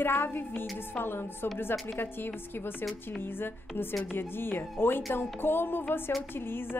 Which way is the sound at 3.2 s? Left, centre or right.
Left.